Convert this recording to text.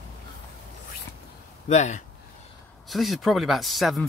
There. So this is probably about 7